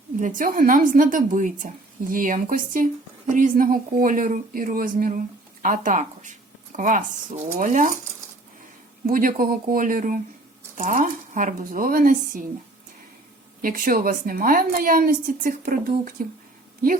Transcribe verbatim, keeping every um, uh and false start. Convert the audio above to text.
Для цього нам знадобиться ємкості різного кольору і розміру, а також квасоля будь-якого кольору та гарбузове насіння. Якщо у вас немає в наявності цих продуктів, їх